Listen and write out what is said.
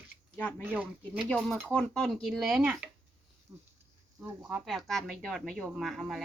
ยอดมะยมกินมะยมมาโค่นต้นกินเลยเนี่ย ลูกเขาไปเอาก้านมะยอดมะยมมาเอามาแล้ว